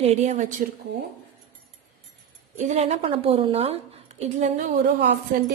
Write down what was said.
ரெடியாக வச்சுருக்கோம். இதில் என்ன பண்ண போகிறோம்னா, இதுலேருந்து ஒரு ஹாஃப் சென்டி.